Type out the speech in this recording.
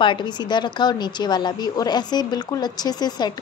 Part भी सीधा रखा और नीचे वाला भी, और ऐसे बिल्कुल अच्छे से सेट।